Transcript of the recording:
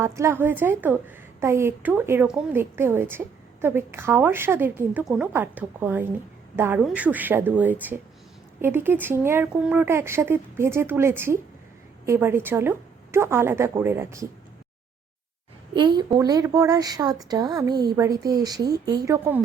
পাতলা হয়ে যায় তো, তাই একটু এরকম দেখতে হয়েছে। তবে খাওয়ার স্বাদের কিন্তু কোনো পার্থক্য হয়নি, দারুণ সুস্বাদু হয়েছে। এদিকে ঝিঙে আর কুমড়োটা একসাথে ভেজে তুলেছি। এবারে চলো একটু আলাদা করে রাখি। এই ওলের বড়ার স্বাদটা আমি এই বাড়িতে এসেই এই রকম।